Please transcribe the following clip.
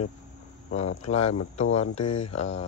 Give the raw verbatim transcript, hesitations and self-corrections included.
ផ្លែមិនទាន់ទេ។